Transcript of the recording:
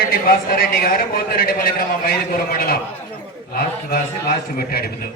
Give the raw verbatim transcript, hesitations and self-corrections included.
రెడ్డి భాస్కర్ రెడ్డి గారు, పోతిరెడ్డిపల్లి గ్రామం, మైదుకూరు మండలం. లాస్ట్ రాసి లాస్ట్ పెట్టాడు ఇప్పుడు.